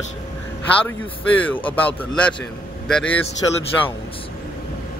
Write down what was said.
How do you feel about the legend that is Chilla Jones?